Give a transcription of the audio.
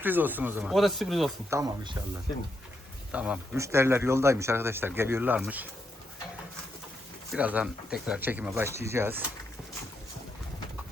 Sürpriz olsun o zaman. O da sürpriz olsun. Tamam inşallah. Şimdi. Tamam. Müşteriler yoldaymış arkadaşlar. Geliyorlarmış. Birazdan tekrar çekime başlayacağız.